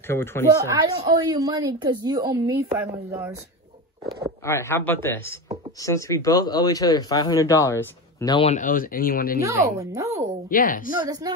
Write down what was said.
October 26th. Well, I don't owe you money because you owe me $500. Alright, how about this? Since we both owe each other $500, no one owes anyone anything. No, no. Yes. No, that's not.